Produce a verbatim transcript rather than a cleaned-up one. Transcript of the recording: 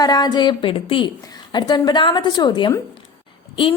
പരാജയപ്പെടുത്തി. അടുത്ത ഒൻപതാമത്തെ ചോദ്യം.